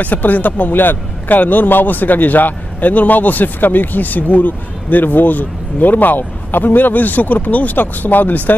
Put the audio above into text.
Vai se apresentar pra uma mulher, cara, é normal você gaguejar, é normal você ficar meio que inseguro, nervoso, normal. A primeira vez o seu corpo não está acostumado, ele está